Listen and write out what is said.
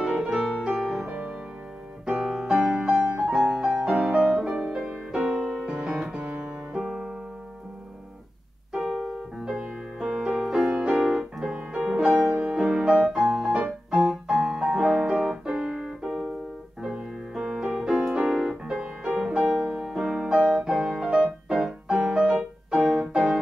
(no speech)